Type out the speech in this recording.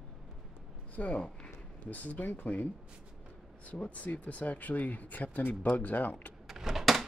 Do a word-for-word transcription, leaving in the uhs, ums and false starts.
So, this has been clean. So let's see if this actually kept any bugs out.